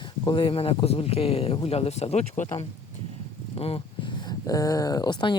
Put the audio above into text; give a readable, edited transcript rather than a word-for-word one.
Коли мене козульки гуляли в садочку там. О, останній.